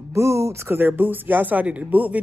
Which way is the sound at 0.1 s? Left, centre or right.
Right.